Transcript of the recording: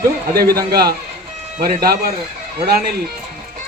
అదేవిధంగా మరి డాబర్ ఒడానిల్.